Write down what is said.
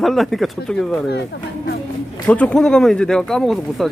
살라니까 저쪽에서 사래. 저쪽 코너 가면 이제 내가 까먹어서 못 사지.